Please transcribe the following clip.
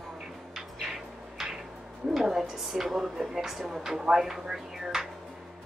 I really like to see a little bit mixed in with the white over here.